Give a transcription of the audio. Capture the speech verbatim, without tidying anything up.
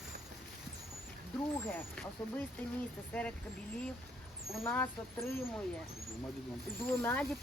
Друге особисте місце серед кобелів у нас отримує з двома.